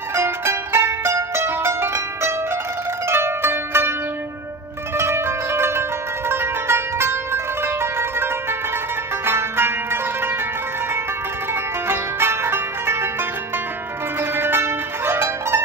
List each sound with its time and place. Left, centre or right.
0.1 s music: right
3.1 s zither: right
4.9 s zither: right
7.6 s music: right
11.9 s music: right
14.3 s music: right